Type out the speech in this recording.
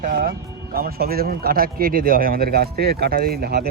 আমরা সবই দেখুন কাঁটা কেটে দেওয়া হয় আমাদের গাছ থেকে, কাঁটা এই হাতে।